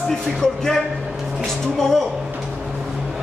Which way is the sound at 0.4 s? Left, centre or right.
Centre.